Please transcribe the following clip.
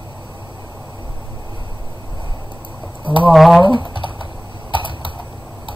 One.